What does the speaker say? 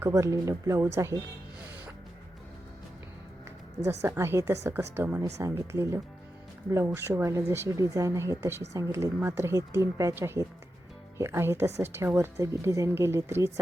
भरलेलं ब्लाऊज आहे. जसं आहे तसं कस्टमरने सांगितलेलं ब्लाऊज शिवायला जशी डिझाईन आहे तशी सांगितली. मात्र हे तीन पॅच आहेत, हे आहे तसंच ठेवावरचं डिझाईन गेले तरी.